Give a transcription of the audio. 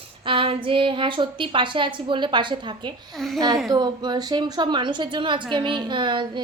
যে হ্যাঁ সত্যি পাশে আছি বললে পাশে থাকে। তো সেই সব মানুষের জন্য আজকে আমি।